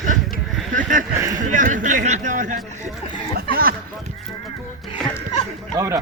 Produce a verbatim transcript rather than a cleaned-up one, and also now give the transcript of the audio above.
Ja pierdolę. Dobra.